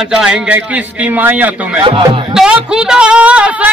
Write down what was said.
जाएंगे किसकी मैयत में, तो खुदा।